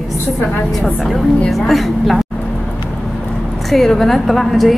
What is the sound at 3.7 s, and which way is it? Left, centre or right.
A woman's voice, centre.